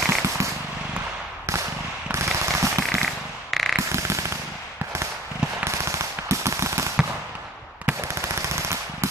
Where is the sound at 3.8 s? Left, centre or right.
Right.